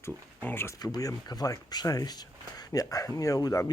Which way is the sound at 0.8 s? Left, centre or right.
Left.